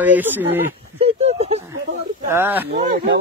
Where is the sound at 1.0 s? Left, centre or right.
Right.